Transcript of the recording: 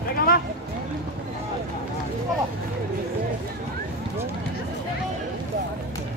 Pega lá.